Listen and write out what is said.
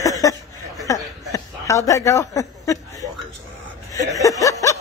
How'd that go? Fuck, it's hot.